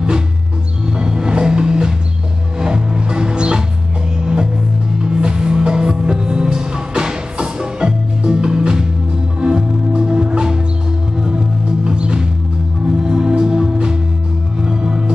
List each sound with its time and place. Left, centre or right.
0.8 s music: centre